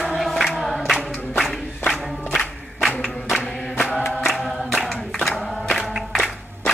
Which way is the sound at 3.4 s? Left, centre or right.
Centre.